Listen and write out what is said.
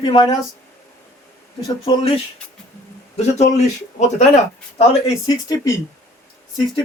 Minus 240, 240 হচ্ছে, তাই না? তাহলে এই 60 পি।